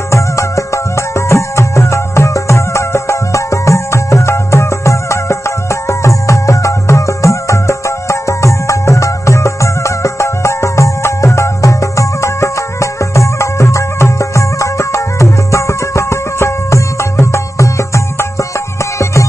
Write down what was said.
(no speech)